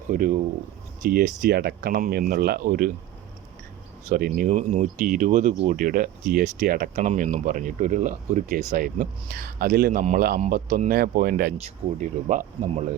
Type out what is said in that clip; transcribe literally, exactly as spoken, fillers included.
ഒരു G S T അടക്കണം എന്നുള്ള ഒരു, സോറി, നൂറ്റി ഇരുപത് കോടിയുടെ G S T അടക്കണം എന്നും പറഞ്ഞിട്ടുള്ള ഒരു കേസായിരുന്നു. അതിൽ നമ്മൾ അമ്പത്തൊന്ന് പോയിൻറ്റ് അഞ്ച് കോടി രൂപ നമ്മൾ.